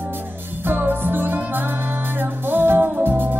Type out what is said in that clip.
Gosto do mar, amor.